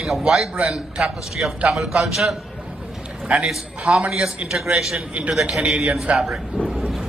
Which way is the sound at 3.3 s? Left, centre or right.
Right.